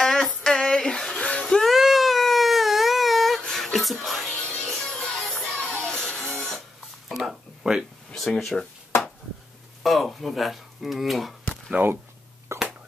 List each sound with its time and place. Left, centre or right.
0.2 s a sound: centre
1.4 s wail: centre
1.7 s a sound: centre
3.4 s music: centre
4.4 s music: centre
5.6 s children playing: centre
7.1 s a sound: centre
7.7 s speech: centre
8.1 s speech: centre
9.8 s speech: centre
11.8 s speech: right
12.5 s a sound: right